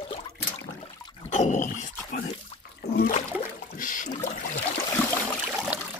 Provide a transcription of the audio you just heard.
Господи.